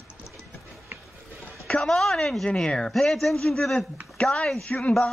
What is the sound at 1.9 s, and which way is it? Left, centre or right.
A woman's voice, centre.